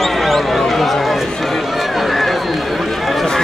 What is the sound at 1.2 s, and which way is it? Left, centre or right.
Run, centre.